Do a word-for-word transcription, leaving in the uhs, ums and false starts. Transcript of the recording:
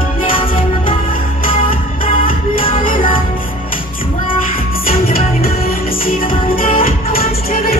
내 어제만 봐, 봐, 봐, lonely life. 좋아, 삼켜버린 물 식어버린. I want you to be.